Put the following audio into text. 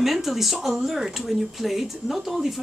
Mentally so alert when you played, not only for